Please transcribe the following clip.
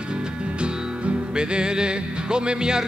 Vedere come mi.